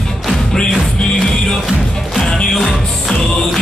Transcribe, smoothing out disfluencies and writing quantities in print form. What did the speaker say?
Brings me up and he works so.